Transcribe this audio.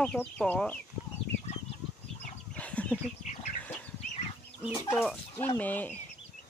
Nó bỏ. Đi có ý mẹ.